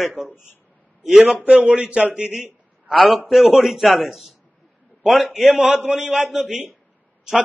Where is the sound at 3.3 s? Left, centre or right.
Centre.